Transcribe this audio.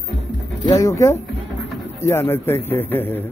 Yeah, you okay? Yeah, no, thank you.